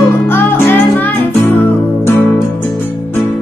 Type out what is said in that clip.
Oh, am I a fool?